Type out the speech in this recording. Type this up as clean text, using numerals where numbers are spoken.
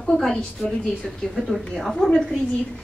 Какое количество людей все-таки в итоге оформят кредит?